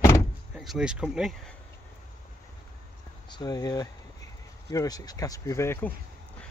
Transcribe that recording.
Ex-lease company. It's a Euro 6 category vehicle.